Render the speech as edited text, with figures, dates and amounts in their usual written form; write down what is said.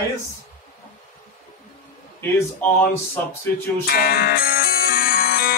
Is on substitution.